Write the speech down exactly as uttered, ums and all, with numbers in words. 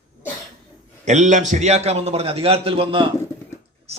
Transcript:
എല്ലാം ശരിയാക്കാമെന്ന് പറഞ്ഞ് അധികാരത്തിൽ വന്ന.